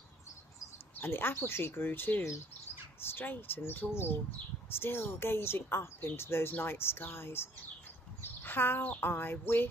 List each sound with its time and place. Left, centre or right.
0.9 s speech: left
8.2 s a sound: left
9.0 s speech: left